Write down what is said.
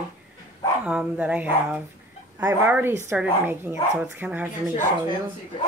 that I have. I've already started making it, so it's kind of hard for me to show you.